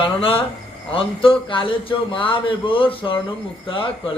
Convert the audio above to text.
জানো না, অন্তকালে চ মামেব শরণম মুক্তা।